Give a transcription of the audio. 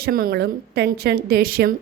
വിഷമങ്ങളും ടെൻഷൻ, ദേഷ്യം.